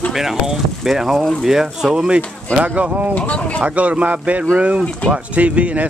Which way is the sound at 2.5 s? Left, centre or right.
Right.